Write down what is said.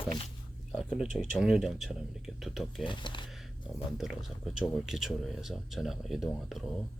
그런 쪽이 정류장처럼 이렇게 두텁게 만들어서 그쪽을 기초로 해서 전하가 이동하도록.